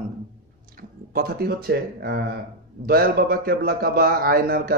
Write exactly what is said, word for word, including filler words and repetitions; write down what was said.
কথাটি হচ্ছে, দয়াল বাবা কেবলা কাবা আয়নার।